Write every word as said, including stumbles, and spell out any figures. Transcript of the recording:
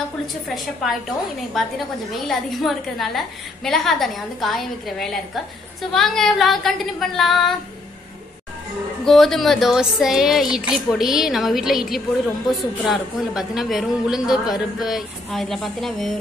குளிச்சு ஃப்ரெஷ்அப் ஆகிட்டோம். இன்னைக்கு பார்த்தீங்கன்னா கொஞ்சம் வெயில் அதிகமாக இருக்கிறதுனால மிளகா தனியா வந்து காய வைக்கிற வேலை இருக்கு. ஸோ வாங்க விளாக் கண்டினியூ பண்ணலாம். கோதுமை தோசை, இட்லி பொடி. நம்ம வீட்டில் இட்லி பொடி ரொம்ப சூப்பராக இருக்கும். இதில் பார்த்தீங்கன்னா வெறும் உளுந்து பருப்பு, இதில் பார்த்தீங்கன்னா வெறும்.